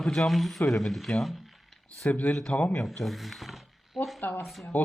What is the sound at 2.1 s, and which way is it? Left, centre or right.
Speech, left.